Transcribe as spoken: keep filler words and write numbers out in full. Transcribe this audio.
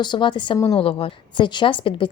Стосуватися минулого. Це час підбиття.